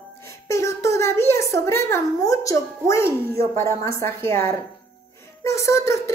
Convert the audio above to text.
Pero todavía sobraba mucho cuello para masajear. Nosotros.